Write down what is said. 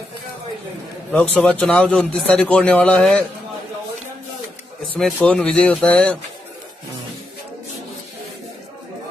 लोकसभा चुनाव जो 29 तारीख को होने वाला है, इसमें कौन विजयी होता है।